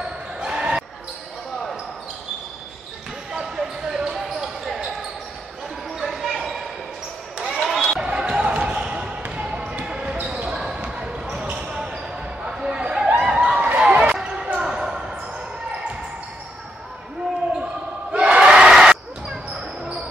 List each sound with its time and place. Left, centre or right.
0.4 s basketball bounce: centre
3.3 s basketball bounce: centre
8.0 s basketball bounce: centre
12.4 s chatter: centre
13.2 s a sound: centre
14.4 s basketball bounce: centre
18.1 s crowd: centre